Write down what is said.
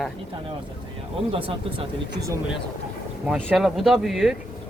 Bir tane var zaten ya. Onu da sattık zaten. 210 liraya sattık. Maşallah bu da büyük.